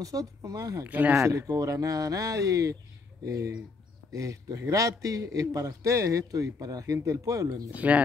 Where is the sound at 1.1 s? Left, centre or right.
Right.